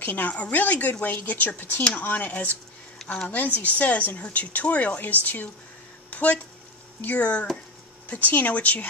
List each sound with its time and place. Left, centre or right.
0.0 s speech: left
6.0 s a sound: left
7.0 s speech: left